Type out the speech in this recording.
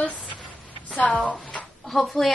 So hopefully